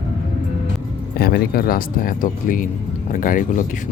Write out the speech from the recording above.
আমেরিকার রাস্তা এত ক্লিন আর গাড়িগুলো কি।